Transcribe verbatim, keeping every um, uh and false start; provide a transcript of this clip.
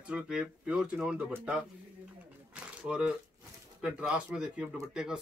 Natural crepe pure chinon दुपट्टा और contrast में देखिए दुपट्टे का।